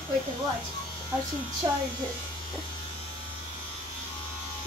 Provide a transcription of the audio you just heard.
Wait, watch how she charges.